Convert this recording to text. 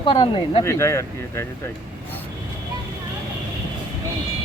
করার নেই নাকি? এটাই আর কি, এটাই।